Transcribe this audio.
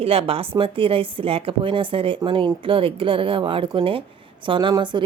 ఇలా బాస్మతి రైస్ లేకపోయినా సరే మనం ఇంట్లో రెగ్యులర్గా వాడుకునే సోనా మసూరి.